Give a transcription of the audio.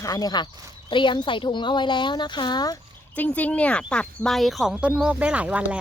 เนี่ยค่ะ เตรียมใส่ถุงเอาไว้แล้วนะคะ จริงๆเนี่ยตัดใบของต้นโมกได้หลายวันแล้ว